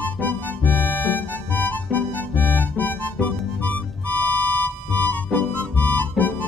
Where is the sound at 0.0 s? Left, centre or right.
Left.